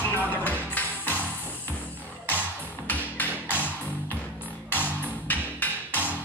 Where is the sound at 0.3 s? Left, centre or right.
Left.